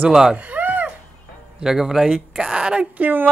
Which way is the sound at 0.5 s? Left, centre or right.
Right.